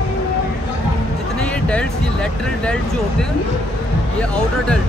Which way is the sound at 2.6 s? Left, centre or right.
Centre.